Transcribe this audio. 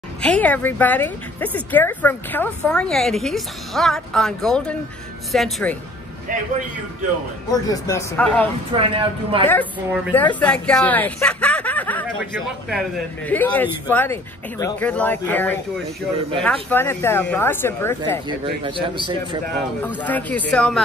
Hey everybody, this is Gary from California, and he's hot on Golden Century. Hey, what are you doing? We're just messing around. You trying to outdo my performance? There's that guy. Yeah, but you look better than me. He is funny. Anyway, good luck, Gary. I went to a show. Have fun at the Rasa birthday. Thank you very much. Have a safe trip home. Oh, thank you so much.